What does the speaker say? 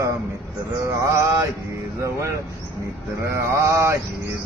मित्र आहे जवळ, मित्र आहे.